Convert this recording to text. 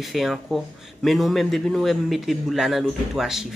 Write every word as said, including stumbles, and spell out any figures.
Fè ankò. Men nou menm, depi nou wè m mete boul la nan loto twa chif.